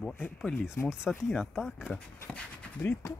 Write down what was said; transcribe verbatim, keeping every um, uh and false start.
E poi lì, smorzatina, tac, dritto.